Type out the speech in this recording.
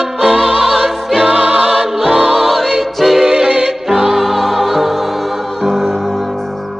Paz que a noite traz.